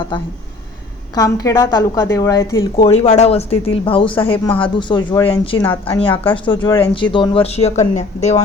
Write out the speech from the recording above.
आहे. खामखेडा, तालुका देवळा येथील कोळीवाडा वस्तीतील भाऊसाहेब महादू सोजवळ यांची नात आणि आकाश सोजवळ यांची 2 वर्षीय कन्या.